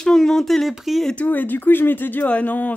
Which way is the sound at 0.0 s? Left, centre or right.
Centre.